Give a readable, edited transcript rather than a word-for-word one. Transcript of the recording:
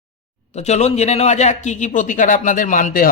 তো চলুন জেনে নেওয়া যাক কী কী প্রতিকার আপনাদের মানতে হবে।